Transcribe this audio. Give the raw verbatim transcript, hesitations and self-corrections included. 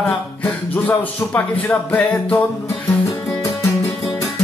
Rzucał szczupakiem się na beton.